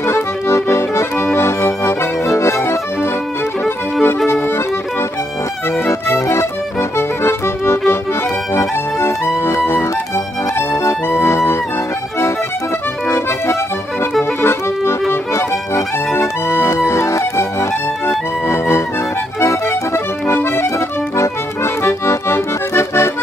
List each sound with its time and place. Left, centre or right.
0.0 s accordion: left
1.1 s accordion: left
3.6 s music: left
6.1 s music: left
14.4 s music: left
19.9 s accordion: left